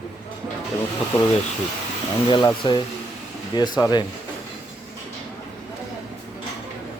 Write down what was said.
এবং 17 gauge sheet. Angle আছে BSRM.